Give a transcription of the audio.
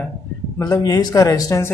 मतलब यही इसका रेजिस्टेंस है।